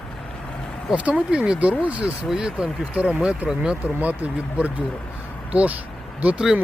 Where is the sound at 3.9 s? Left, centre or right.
Right.